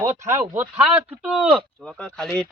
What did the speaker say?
ઉભો થા, ઉભો થા તું. ચોકા ખાલી.